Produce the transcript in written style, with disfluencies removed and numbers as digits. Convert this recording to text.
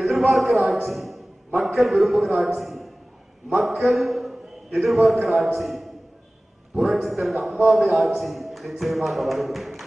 எதிர்பார்க்கிற ஆட்சி, மக்கள் விரும்புகிற ஆட்சி, மக்கள் எதிர்பார்க்கிற ஆட்சி, புரட்சி தலைவர் அம்மாவுடைய ஆட்சி நிச்சயமாக வரும்.